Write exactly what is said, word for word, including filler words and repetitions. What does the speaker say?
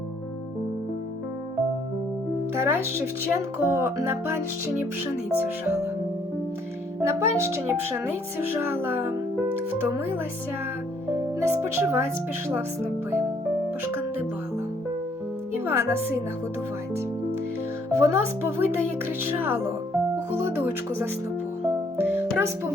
Тарас Шевченко на панщині пшеницю жала. На панщині пшеницю жала, втомилася, не спочивать пішла в снопи, пошкандибала. Івана сина годувать. Воно сповита й кричало у холодочку за снопом. Розпов...